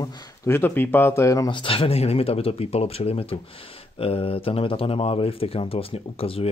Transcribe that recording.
To, že to pípá, to je jenom nastavený limit, aby to pípalo při limitu. Ten limit na to nemá vliv, teď nám to vlastně ukazuje.